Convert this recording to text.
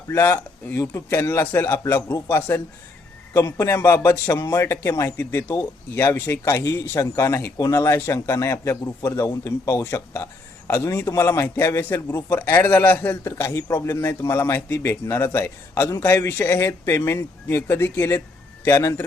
आपला YouTube channel असेल, आपला ग्रुप असेल, कंपन्यांबाबत 100% माहिती देतो, याविषयी काही शंका नाही, कोणालाही शंका नाही. आपल्या ग्रुपवर जाऊन तुम्ही पाहू शकता. अजूनही तुम्हाला माहिती हवी असेल, ग्रुपवर ॲड झाला असेल तर काही प्रॉब्लेम नाही, तुम्हाला माहिती भेटणारच आहे. अजून काही विषय आहेत, पेमेंट कधी केलेत, त्यानंतर.